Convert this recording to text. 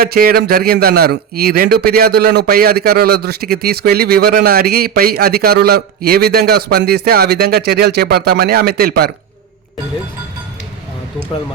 చేయడం జరిగిందన్నారు. ఈ రెండు ఫిర్యాదులను పై అధికారుల దృష్టికి తీసుకువెళ్లి వివరణ అడిగి పై అధికారుల ఏ విధంగా స్పందిస్తే ఆ విధంగా చర్యలు చేపడతామని ఆమె తెలిపారు. విలేజ్, తూప్రాన్.